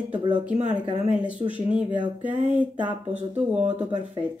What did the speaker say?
Blocchi mare, caramelle, sushi, Nivea, ok, tappo sottovuoto, perfetto.